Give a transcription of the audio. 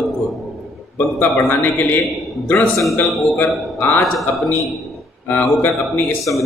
बंधुत्व बंधुता बढ़ाने के लिए दृढ़ संकल्प होकर आज अपनी इस।